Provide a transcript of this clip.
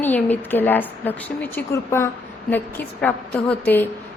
नियमित केल्यास लक्ष्मीची कृपा नक्कीच प्राप्त होते.